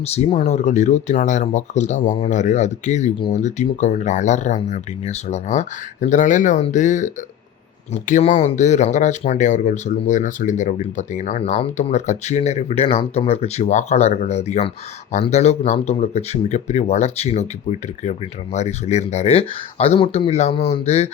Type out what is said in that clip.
சீமான் அவர்கள் 24,000 வாக்குகள் தான் வாங்கினார். அதுக்கே இவங்க வந்து திமுகவினர் அலறாங்க அப்படின்னே சொல்லலாம். இந்த நிலையில் வந்து முக்கியமாக வந்து ரங்கராஜ் பாண்டே அவர்கள் சொல்லும்போது என்ன சொல்லியிருந்தார் அப்படின்னு பார்த்தீங்கன்னா, நாம் தமிழர் கட்சியினரை விட நாம் தமிழர் கட்சி வாக்காளர்கள் அதிகம், அந்த அளவுக்கு நாம் தமிழர் கட்சி மிகப்பெரிய வளர்ச்சியை நோக்கி போயிட்டுருக்கு அப்படின்ற மாதிரி சொல்லியிருந்தார். அது மட்டும் இல்லாமல் வந்து